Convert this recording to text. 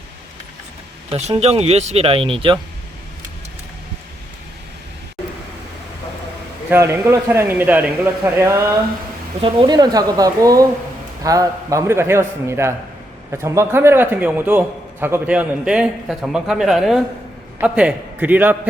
자, 순정 USB 라인이죠. 자, 랭글러 차량입니다. 랭글러 차량 우선 올인원 작업하고 다 마무리가 되었습니다. 자, 전방 카메라 같은 경우도 작업이 되었는데, 자, 전방 카메라는 앞에 그릴 앞에.